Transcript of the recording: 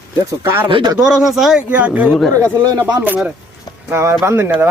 দেখছো কার দরজ আছে গিয়া গরুর কাছে লই না বানলো মেরে। না, আমার বান্ধব না।